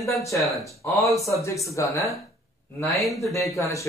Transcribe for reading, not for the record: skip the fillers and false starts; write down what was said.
Challenge all சப்ஜெக்ட்ஸுக்கான 9th டேக்கான.